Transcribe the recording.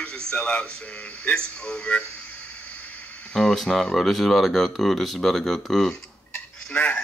Sell out soon. It's over. No, it's not, bro. This is about to go through. This is about to go through. It's not.